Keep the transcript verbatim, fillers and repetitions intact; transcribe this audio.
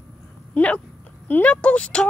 No, Knuckles talk.